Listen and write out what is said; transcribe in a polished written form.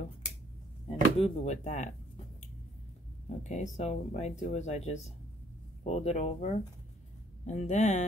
And a boo-boo with that. Okay, so what I do is I just fold it over, and then